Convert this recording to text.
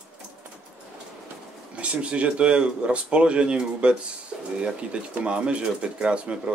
Myslím si, že to je rozpoložením vůbec, jaký teďko máme, že jo, pětkrát jsme